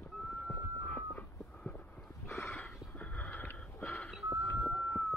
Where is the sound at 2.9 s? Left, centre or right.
Left.